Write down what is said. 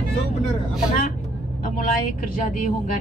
So bener apa? Karena mulai kerja di Hungaria.